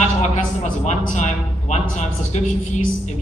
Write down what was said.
Our customers one-time subscription fees.